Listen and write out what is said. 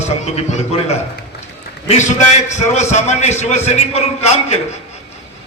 सांगतो की फडकवलेला आहे. मी सुद्धा एक सर्वसामान्य शिवसैनिक म्हणून काम केलं.